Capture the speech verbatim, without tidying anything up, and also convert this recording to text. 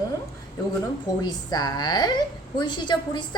요거는 보리쌀. 보이시죠? 보리쌀?